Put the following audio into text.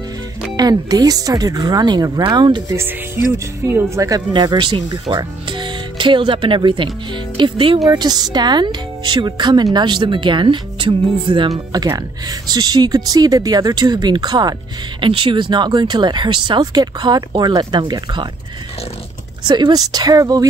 And they started running around this huge field like I've never seen before. Tails up and everything. If they were to stand, she would come and nudge them again to move them again. So she could see that the other two have been caught, and she was not going to let herself get caught or let them get caught. So it was terrible. We